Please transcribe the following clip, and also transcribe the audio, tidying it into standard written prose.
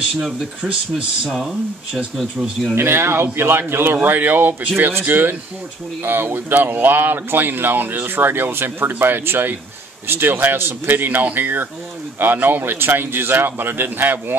Of the Christmas song, Chestnuts Roasting on an Anyhow, I hope you like your little radio. I hope it fits good. We've done a lot of cleaning on it. This radio is in pretty bad shape. It still has some pitting on here. I normally change these out, but I didn't have one.